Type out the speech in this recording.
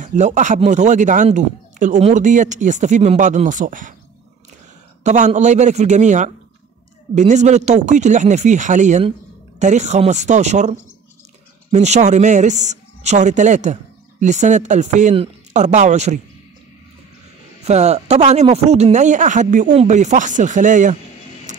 لو أحد متواجد عنده الأمور ديت يستفيد من بعض النصائح. طبعا الله يبارك في الجميع. بالنسبة للتوقيت اللي إحنا فيه حاليا، تاريخ 15 من شهر مارس، شهر 3 لسنة 2024. فطبعا المفروض ان اي أحد بيقوم بفحص الخلايا.